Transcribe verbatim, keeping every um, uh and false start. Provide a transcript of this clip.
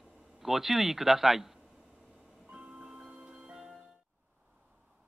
ご注意ください。